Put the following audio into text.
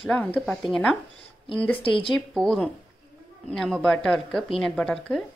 ஆக்சுவலாக வந்து பார்த்திங்கன்னா இந்த ஸ்டேஜே போதும் நம்ம பட்டருக்கு, பீனட் பட்டருக்கு.